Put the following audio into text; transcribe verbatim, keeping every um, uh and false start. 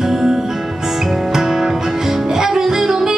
Every little